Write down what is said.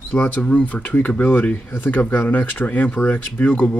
There's lots of room for tweakability. I think I've got an extra Amperex bugle